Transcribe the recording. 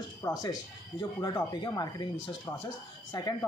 Process, ये जो पूरा टॉपिक है marketing research process. Second.